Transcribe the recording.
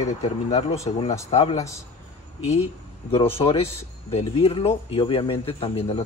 Determinarlo según las tablas y grosores del birlo y obviamente también de la